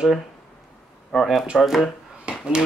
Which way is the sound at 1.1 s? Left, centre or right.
Centre.